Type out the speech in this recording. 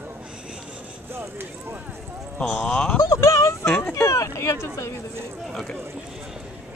Aww. That was so cute. You have to send me the video. Okay.